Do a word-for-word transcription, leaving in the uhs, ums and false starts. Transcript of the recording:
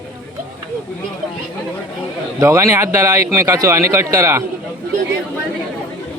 दोघांनी हात धरा एकमेकाचो आणि कट करा.